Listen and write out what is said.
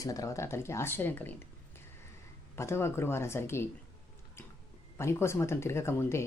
తర్వాత అతనికి ఆశ్చర్యం కలిగింది. 10వ గురువారం సరికి పని కోసం అతను తిరగక ముందే.